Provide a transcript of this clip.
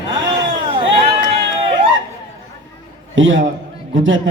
અહીંયા ગુજરાતના.